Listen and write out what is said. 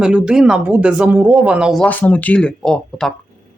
Людина буде замурована у власному тілі. О, отак.